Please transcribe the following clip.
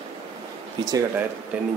पीछे का tyre 10 inch.